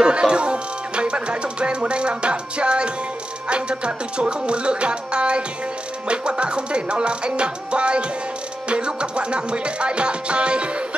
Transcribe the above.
Mấy bạn gái trong clan muốn anh làm bạn trai. Anh thật thà từ chối không muốn lừa gạt ai. Mấy quả tạ không thể nào làm anh nặng vai. Đến lúc gặp hoạn nạn mới biết ai bạn ai.